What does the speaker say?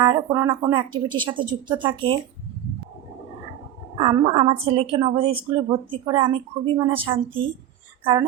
আর কোনো না কোনো অ্যাক্টিভিটির সাথে যুক্ত থাকে। আমার ছেলেকে নবোদয় স্কুলে ভর্তি করে আমি খুবই মানে শান্তি, কারণ।